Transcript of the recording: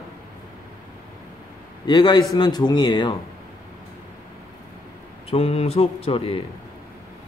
얘가 있으면 종이에요. 종속절이에요.